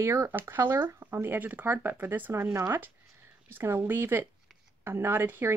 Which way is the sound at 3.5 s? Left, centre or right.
Right.